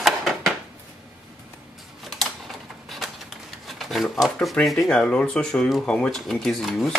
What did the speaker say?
And after printing, I will also show you how much ink is used.